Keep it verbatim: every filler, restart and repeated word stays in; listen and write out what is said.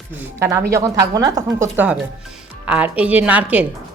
কারণ আমি যখন থাকবো না তখন করতে হবে। আর এই যে নারকেল।